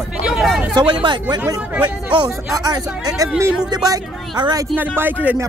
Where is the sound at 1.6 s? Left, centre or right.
Centre.